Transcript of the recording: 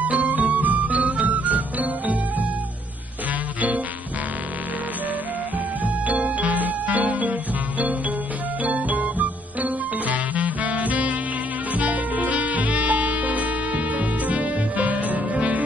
(no speech)